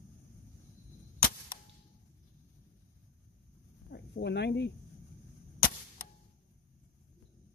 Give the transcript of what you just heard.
All right, 490.